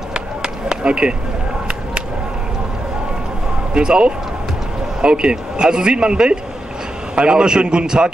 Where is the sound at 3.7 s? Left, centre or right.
Right.